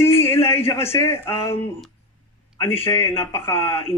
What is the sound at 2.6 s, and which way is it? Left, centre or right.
Speech, centre.